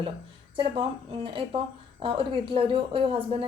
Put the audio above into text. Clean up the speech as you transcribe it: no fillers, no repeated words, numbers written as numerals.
ചിലപ്പോൾ ഇപ്പോൾ ഒരു വീട്ടിലൊരു ഹസ്ബൻഡ്.